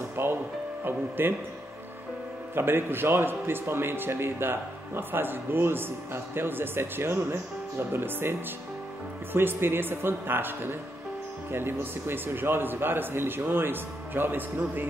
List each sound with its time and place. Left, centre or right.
0.1 s music: right
0.8 s a man's voice: right
2.5 s a man's voice: right